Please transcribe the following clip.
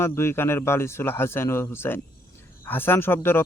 দুই কানের বালিশ ছিল হাসান ও হুসাইন। হাসান শব্দের।